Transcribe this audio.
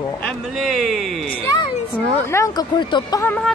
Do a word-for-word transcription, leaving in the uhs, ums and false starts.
Emily. うん、なんかこれトップハムハ。